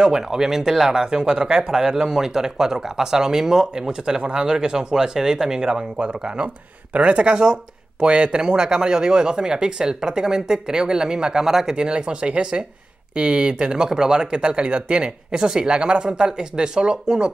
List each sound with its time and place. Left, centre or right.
0.0 s speech: centre